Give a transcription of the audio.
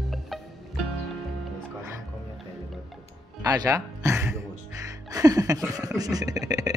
Eles quase não comem a pele agora. Ah, já? Eu gosto.